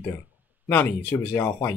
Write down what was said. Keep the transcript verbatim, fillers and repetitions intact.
的，那你是不是要换？